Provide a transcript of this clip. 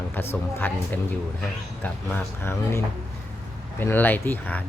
ผสมพันธุ์กันอยู่นะฮะกับหมากหางนิล เป็นอะไรที่หา